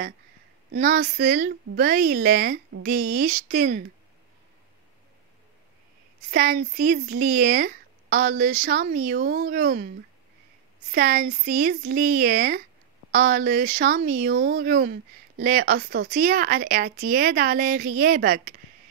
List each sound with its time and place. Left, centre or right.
0.7 s speech: right
6.3 s speech: right
10.9 s speech: right